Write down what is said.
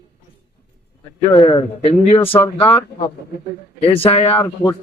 কেন্দ্রীয় সরকার এসআইআর।